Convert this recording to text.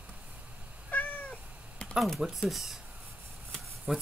Oh, what's this? What's